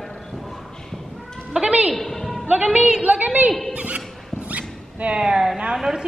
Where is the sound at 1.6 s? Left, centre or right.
Right.